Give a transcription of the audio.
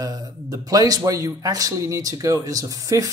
The place where you actually need to go is a